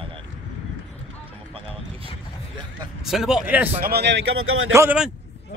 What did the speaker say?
Send the ball, yes. Come on, Evan, come on, come on. Go, Devin.